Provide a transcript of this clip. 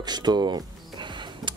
Что.